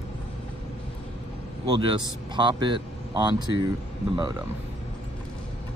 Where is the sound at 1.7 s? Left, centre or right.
Centre.